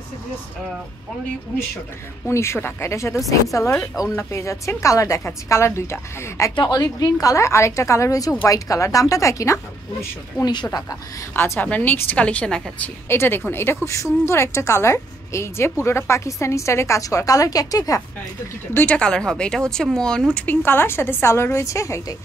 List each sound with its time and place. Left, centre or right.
2.2 s a woman's voice: left
4.2 s a woman's voice: left
6.7 s a woman's voice: left
10.4 s a woman's voice: left
11.3 s a woman's voice: left
11.6 s a woman's voice: left
13.1 s a woman's voice: left
13.8 s a woman's voice: left
18.9 s speech: centre
20.3 s a woman's voice: left